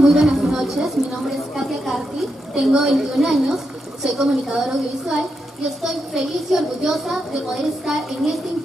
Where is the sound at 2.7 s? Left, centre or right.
Centre.